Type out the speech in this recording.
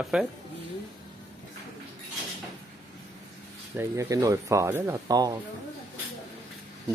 Phết. Đây nha, cái nồi phở rất là to.